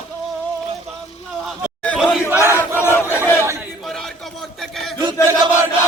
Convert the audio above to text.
পাড়ার কবর থেকে যুদ্ধে যাবার।